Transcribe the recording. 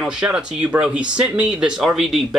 Shout out to you, bro. He sent me this RVD